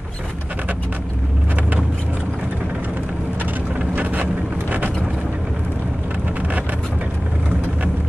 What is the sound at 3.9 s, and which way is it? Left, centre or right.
Boat, right.